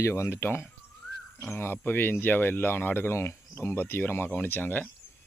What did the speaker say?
வந்துட்டோம். அப்போவே இந்தியாவை எல்லா நாடுகளும் ரொம்ப தீவிரமாக கவனித்தாங்க.